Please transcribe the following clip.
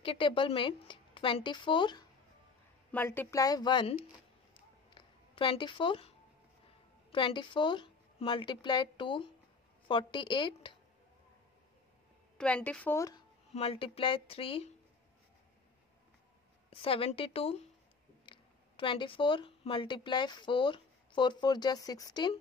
के टेबल में 24 multiply 1 24, 24 multiply 2 48, 24 multiply 3 72, 24 multiply 4, 4 4 जा 16।